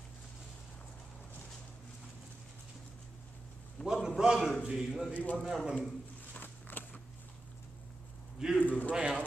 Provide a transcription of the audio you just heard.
He wasn't a brother of Jesus. He wasn't there when Jude was around.